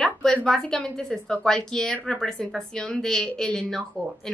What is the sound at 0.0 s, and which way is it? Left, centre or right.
A woman's voice, centre.